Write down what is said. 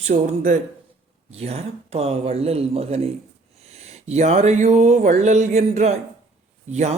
சோர்ந்த யாரப்பா வள்ளல் மகனே? யாரையோ வள்ளல் என்றாய்.